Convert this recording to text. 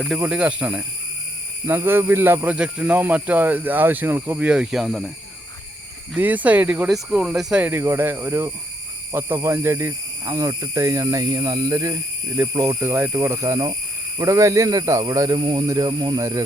അടിപൊളി കഷ്ണമാണ്. നമുക്ക് വില്ല പ്രൊജക്റ്റിനോ മറ്റോ ആവശ്യങ്ങൾക്കോ ഉപയോഗിക്കാവുന്നതാണ്. ഇത് ഈ സൈഡിൽ കൂടെ, സ്കൂളിന്റെ സൈഡിൽ കൂടെ ഒരു 10-15 അടി അങ്ങോട്ടിട്ട് കഴിഞ്ഞിട്ടുണ്ടെങ്കിൽ നല്ലൊരു ഇതിൽ പ്ലോട്ടുകളായിട്ട് കൊടുക്കാനോ. ഇവിടെ വിലയുണ്ട് കേട്ടോ. ഇവിടെ ഒരു 3 രൂപ 3.5 രൂപ.